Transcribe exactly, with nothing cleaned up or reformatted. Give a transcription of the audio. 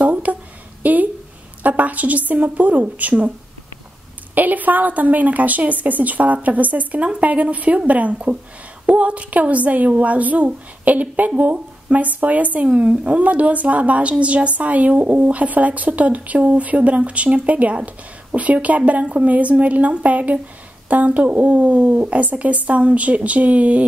Solta e a parte de cima por último. Ele fala também na caixinha, eu esqueci de falar pra vocês, que não pega no fio branco. O outro que eu usei, o azul, ele pegou, mas foi assim, uma, duas lavagens já saiu o reflexo todo que o fio branco tinha pegado. O fio que é branco mesmo, ele não pega tanto o, essa questão de, de